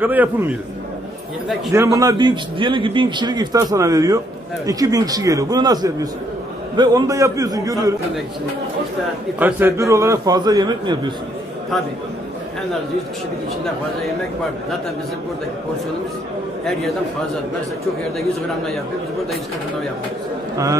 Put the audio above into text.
Kadar yapılmıyor. Yemek Diyelim bunlar 1000 kişi, diyelim ki 1000 kişilik iftar sana veriyor. Evet. 2000 kişi geliyor. Bunu nasıl yapıyorsun? Ve onu da yapıyorsun, görüyorum. Yemek için işte iftar Ay tedbir olarak fazla yemek mi yapıyorsun? Tabii. En az 100 kişilik içinde fazla yemek var. Zaten bizim buradaki porsiyonumuz her yerden fazla. Mesela çok yerde 100 gramla yapıyor. Biz burada 140 gram yapıyoruz. Ha.